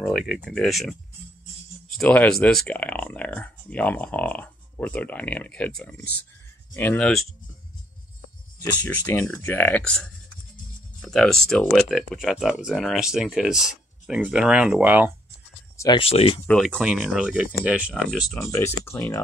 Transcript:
Really good condition. Still has this guy on there, Yamaha orthodynamic headphones. And those, just your standard jacks. But that was still with it, which I thought was interesting because thing's been around a while. It's actually really clean and really good condition. I'm just doing basic cleanup.